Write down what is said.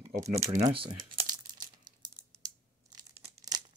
Opened up pretty nicely.